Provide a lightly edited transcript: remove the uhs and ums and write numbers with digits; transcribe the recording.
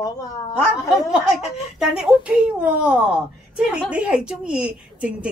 啊嘛。嚇，唔係，但你 OK 喎，即係你係中意靜靜。